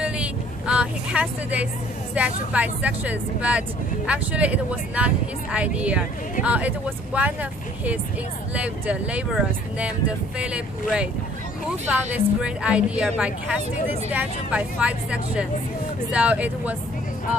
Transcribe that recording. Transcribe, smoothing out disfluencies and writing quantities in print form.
He casted this statue by sections, but actually it was not his idea. It was one of his enslaved laborers named Philip Reed who found this great idea by casting this statue by five sections. So it was.